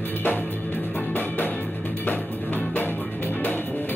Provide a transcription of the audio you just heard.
(no speech)